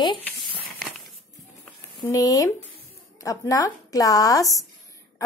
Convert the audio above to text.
Name, अपना class.